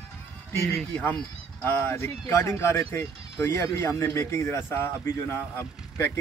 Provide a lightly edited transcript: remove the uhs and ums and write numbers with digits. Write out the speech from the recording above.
TV की हम recording कर रहे थे। तो ये अभी हमने मेकिंग ज़रा सा अभी जो ना अब पैकिंग।